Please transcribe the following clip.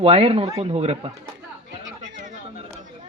Wire ನೋಡ್ಕೊಂಡು ಹೋಗ್ರಪ್ಪ.